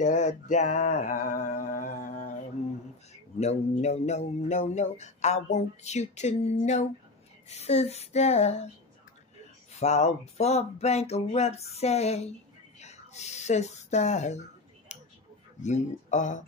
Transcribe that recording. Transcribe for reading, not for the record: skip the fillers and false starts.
A dime. No, no, no, no, no. I want you to know, sister, file for bankruptcy, sister. You are.